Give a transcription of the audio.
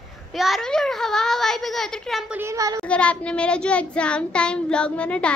यार वो जो हवा हवाई पे गए थे ट्रैम्पोलिन वालों। अगर आपने मेरा जो exam time vlog मैंने डाला।